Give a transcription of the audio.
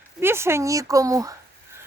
Більше нікому.